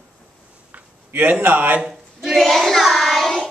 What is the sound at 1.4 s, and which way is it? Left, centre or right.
Speech, right.